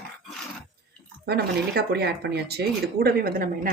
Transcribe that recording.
இப்போ நம்ம நெல்லிக்காய் பொடி ஆட் பண்ணியாச்சு. இது கூடவே வந்து நம்ம என்ன